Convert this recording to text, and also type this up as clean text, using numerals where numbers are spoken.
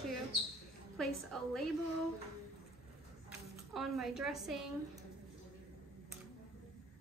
To place a label on my dressing.